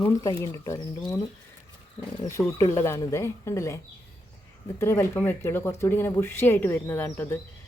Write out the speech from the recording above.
3 തൈയുണ്ട് കേട്ടോ, 2-3 ഷൂട്ടുള്ളതാണിത്. കണ്ടില്ലേ, ഇത് ഇത്രേ വലിപ്പം വെക്കുള്ളൂ. കുറച്ചുകൂടി ഇങ്ങനെ ബുഷിയായിട്ട് വരുന്നതാണ് കേട്ടോ ഇത്.